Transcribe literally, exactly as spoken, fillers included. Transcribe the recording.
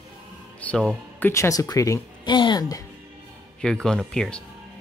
So good chance of creating, and you're gonna pierce.